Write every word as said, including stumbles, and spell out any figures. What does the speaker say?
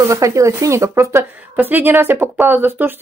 Захотелось фиников. Просто последний раз я покупала за сто шестьдесят.